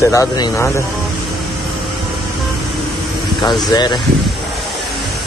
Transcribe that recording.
Alterado nem nada. Casera.